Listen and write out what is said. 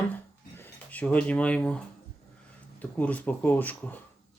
Сьогодні маємо таку розпаковочку.